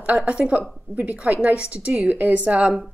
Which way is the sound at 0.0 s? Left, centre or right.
Right.